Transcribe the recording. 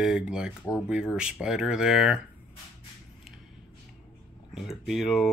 Big like orb weaver spider there. Another beetle.